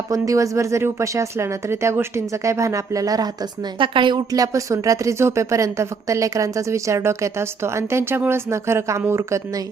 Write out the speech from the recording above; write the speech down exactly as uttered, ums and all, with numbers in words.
आपण दिवसभर जरी उपाशी असला ना तरी त्या गोष्टींचं काही भान आपल्याला राहतच नाही. सकाळी उठल्यापासून रात्री झोपेपर्यंत फक्त लेकरांचाच विचार डोक्यात असतो आणि त्यांच्यामुळेच ना खरं काम उरकत नाही.